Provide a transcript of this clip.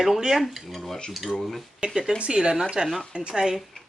โรงเรียน You want to watch Supergirl with me? เฮ็ดจังซี่แหล้วเนาะจ้ะเนาะอันใส่